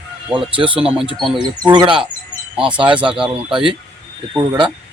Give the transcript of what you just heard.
వాళ్ళు చేస్తున్న మంచి పనులు ఎప్పుడు కూడా మా సహాయ సహకారాలు ఉంటాయి ఎప్పుడు కూడా.